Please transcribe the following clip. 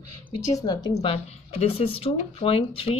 which is nothing but this is 2.3.